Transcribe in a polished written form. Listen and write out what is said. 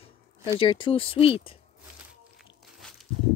Because you're too sweet.